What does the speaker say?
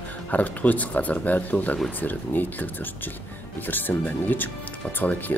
Харагдахуйц газар байрлуулаагүй зэрэг нийтлэг зөрчил илэрсэн байна гэж онцгой байдлын.